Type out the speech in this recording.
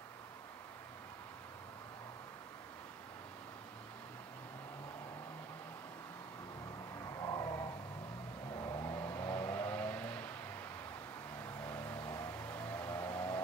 (no speech)